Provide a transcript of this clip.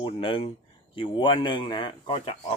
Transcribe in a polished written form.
หนึ่งขี้วัวหนึ่งนะก็จะออก